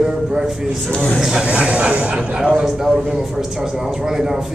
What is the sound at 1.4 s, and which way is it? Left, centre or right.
Speech, right.